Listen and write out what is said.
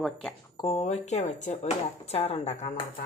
കോവയ്ക്ക വെച്ച് ഒരു അച്ചാറുണ്ടാക്കാൻ നോക്കാം.